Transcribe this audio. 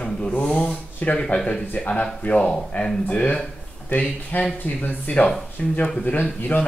정도로 시력이 발달되지 않았고요. And they can't even sit up. 심지어 그들은 일어날